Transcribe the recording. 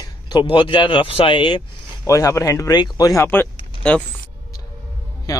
तो बहुत ज़्यादा रफ सा है ये। और यहाँ पर हैंड ब्रेक और यहाँ पर।